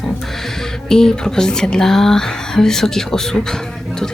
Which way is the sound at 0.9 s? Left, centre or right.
Centre.